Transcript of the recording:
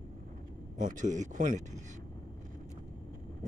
onto Equinities.